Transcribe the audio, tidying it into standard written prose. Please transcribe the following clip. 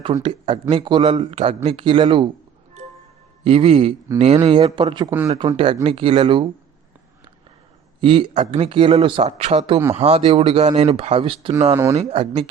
అగ్నికీలలు ఇవి నేను ఏర్పరచుకున్నటువంటి అగ్నికీలలు. ఈ అగ్నికీలలు సాక్షాత్తు మహాదేవుడిగా నేను భావిస్తున్నాను అని అగ్ని.